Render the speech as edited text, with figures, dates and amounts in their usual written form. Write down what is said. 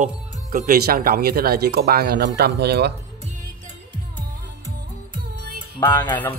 Cực kỳ sang trọng như thế này chỉ có 3.500 thôi nha các bác. 3.500.